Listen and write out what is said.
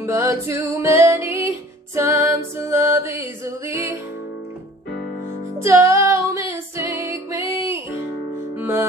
Burned too many times to love easily. Don't mistake me. My